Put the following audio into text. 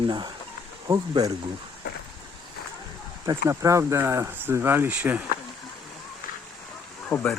Hochbergów. Tak naprawdę nazywali się.